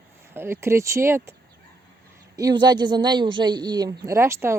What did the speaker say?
Кричить. І взаді за нею вже і решта.